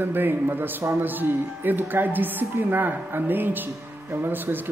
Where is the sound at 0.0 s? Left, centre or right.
Right.